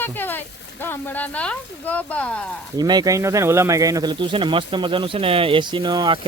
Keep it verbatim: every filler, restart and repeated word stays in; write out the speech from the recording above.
કહેવાય ગામડાના ગોબા. એમાંય કઈ ન થાય ને ઓલામાંય કઈ ન થાય. એટલે તું છે ને મસ્ત મજાનું છે ને એસી નો આખે.